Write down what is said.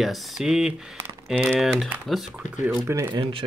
ESC, and let's quickly open it and check.